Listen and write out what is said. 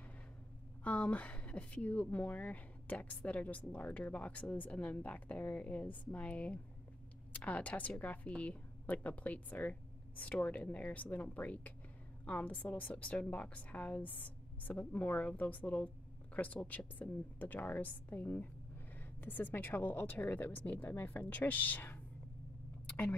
A few more decks that are just larger boxes, and then back there is my tasseography, like the plates are stored in there so they don't break. This little soapstone box has some more of those little crystal chips in the jars thing. This is my travel altar that was made by my friend Trish. And